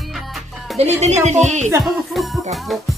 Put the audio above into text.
Dali, dali, dali. Kapok.